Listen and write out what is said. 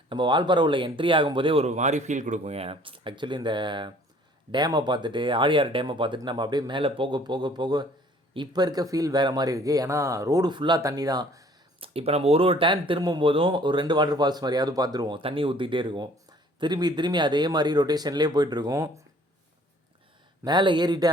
நம்ம வால்பாறை உள்ள என்ட்ரி ஆகும்போதே ஒரு மாதிரி ஃபீல் கொடுக்குங்க. ஆக்சுவலி இந்த டேமை பார்த்துட்டு, ஆழியார் டேமை பார்த்துட்டு நம்ம அப்படியே மேலே போக போக போக இப்போ இருக்க ஃபீல் வேறு மாதிரி இருக்குது. ஏன்னா ரோடு ஃபுல்லாக தண்ணி தான். இப்போ நம்ம ஒரு ஒரு டேன் திரும்பும் போதும் ஒரு 2 வாட்டர் ஃபால்ஸ் மாதிரியாவது பார்த்துருவோம், தண்ணி ஊற்றிட்டே இருக்கும். திரும்பி திரும்பி அதே மாதிரி ரொட்டேஷன்லேயே போயிட்டுருக்கோம். மேலே ஏறிட்டு.